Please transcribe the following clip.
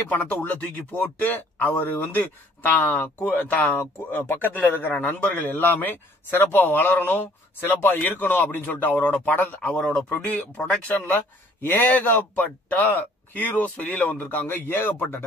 பணத்தை உள்ள தூக்கி போட்டு அவர் வந்து தான் பக்கத்துல இருக்கிற நண்பர்கள் எல்லாமே சிறப்பா வளரணும், சிறப்பா இருக்கணும் அப்படின்னு சொல்லிட்டு அவரோட ப்ரொடக்ஷன்ல ஏகப்பட்ட ஹீரோஸ் வெளியில வந்திருக்காங்க, ஏகப்பட்ட.